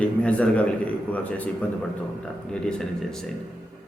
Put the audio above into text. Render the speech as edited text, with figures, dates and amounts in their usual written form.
మేజర్గా వీళ్ళకి ఎక్కువగా చేసి ఇబ్బంది పడుతూ ఉంటారు. నెగిటివ్ శని చేసేది.